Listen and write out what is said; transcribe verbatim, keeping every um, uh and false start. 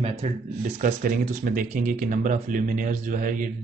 Method discuss करेंगे तो उसमें देखेंगे कि number of luminaires जो है ये।